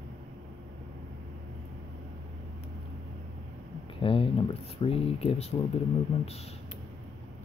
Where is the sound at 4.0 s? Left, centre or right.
Left.